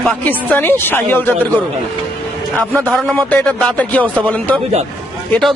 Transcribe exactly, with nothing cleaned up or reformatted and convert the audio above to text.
পাকিস্তানি শাহিওয়াল জাতের গরু। আপনার ধারণা মতে এটা দাঁতের কি অবস্থা বলেন তো? দুই দাঁত। এটাও।